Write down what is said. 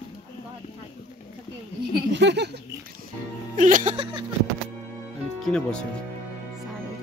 अनि किन बस्यो?